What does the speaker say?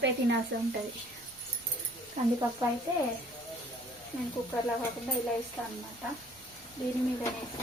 తినాల్సి ఉంటుంది. కందిపప్పు అయితే నేను కుక్కర్లో కాకుండా ఇలా ఇస్తాను అనమాట. దీని మీదనే.